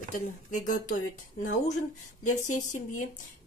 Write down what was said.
Это приготовить на ужин для всей семьи.